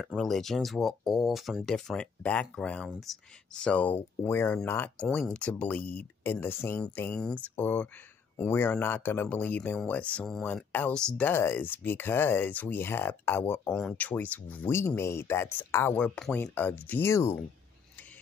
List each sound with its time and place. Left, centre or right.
0.0 s speech: centre